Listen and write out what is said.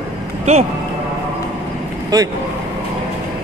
Tuh. Hoi.